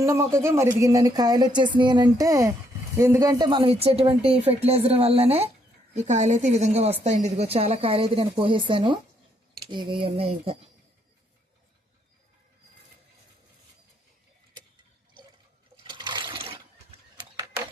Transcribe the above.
చిన్న మొక్కకి మరి ఇది గిన్నె కాయలు వచ్చేసినాయి అని అంటే, ఎందుకంటే మనం ఇచ్చేటువంటి ఫెర్టిలైజర్ వల్లనే ఈ కాయలు అయితే ఈ విధంగా వస్తాయండి. ఇదిగో చాలా కాయలు అయితే నేను కోసేసాను. ఇవి ఉన్నాయి ఇంకా.